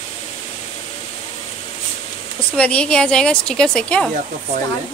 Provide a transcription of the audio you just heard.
उसके बाद ये क्या आ जाएगा, स्टिकर से क्या? ये आपका फॉइल है।